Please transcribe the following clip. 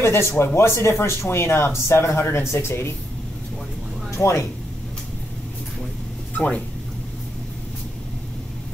It this way, what's the difference between 700 and 680? 20. 20. 20.